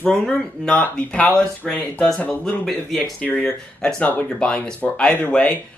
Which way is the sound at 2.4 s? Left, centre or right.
Centre.